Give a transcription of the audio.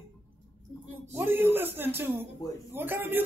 What are you listening to? What kind of music?